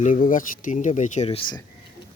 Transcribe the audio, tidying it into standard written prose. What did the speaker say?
লেবু গাছ তিনটে বেঁচে রয়েছে।